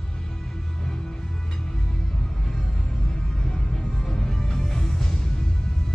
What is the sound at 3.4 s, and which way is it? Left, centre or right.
Music, centre.